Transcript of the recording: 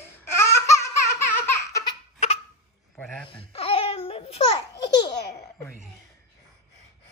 What happened? I hurt my foot here. Oy.